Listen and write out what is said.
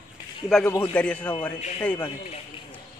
ইবাগে বহুত গাড়ী আছে, চাব পাৰে। সেই ইবাগে।